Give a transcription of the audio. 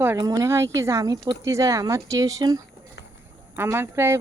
করে মনে হয় কি যে আমি পড়তে যাই, আমার টিউশন, আমার প্রায়।